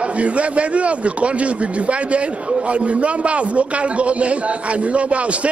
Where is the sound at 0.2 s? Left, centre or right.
Right.